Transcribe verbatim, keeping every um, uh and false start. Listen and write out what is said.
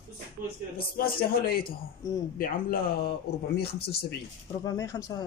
بس بس يا لقيتها مم. بعامله أربعمية وخمسة وسبعين. أربعمية وخمسة.